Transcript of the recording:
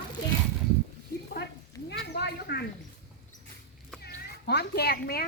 แขกที่เปิดย่างบ่อยู่หัน หอมแขกแม่